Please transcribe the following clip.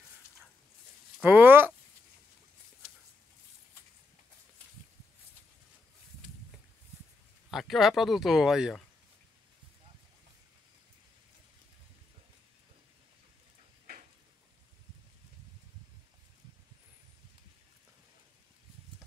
Ô! Aqui é o reprodutor aí, ó.